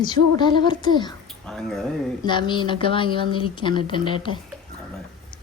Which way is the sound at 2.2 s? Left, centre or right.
Centre.